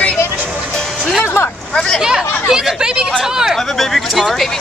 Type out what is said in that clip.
And there's Mark. Yeah, he has a baby guitar. I have a baby guitar.